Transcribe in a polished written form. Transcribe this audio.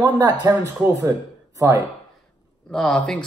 Won that Terence Crawford fight. No, I think